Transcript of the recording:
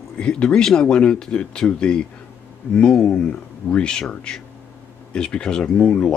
The reason I went into the moon research is because of